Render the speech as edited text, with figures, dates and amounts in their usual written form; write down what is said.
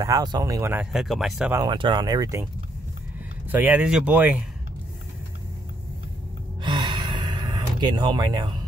The house only when I hook up my stuff. I don't want to turn on everything. So yeah, this is your boy. I'm getting home right now.